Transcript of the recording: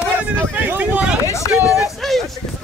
It's yours.